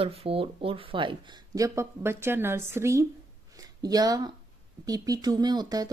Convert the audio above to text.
4 और 5। जब बच्चा नर्सरी या PP2 में होता है तो।